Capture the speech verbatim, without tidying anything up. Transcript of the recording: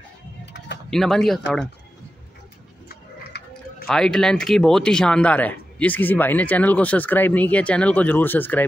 इन्ना बंद किया तावड़ा। हाइट लेंथ की बहुत ही शानदार है। जिस किसी भाई ने चैनल को सब्सक्राइब नहीं किया, चैनल को जरूर सब्सक्राइब।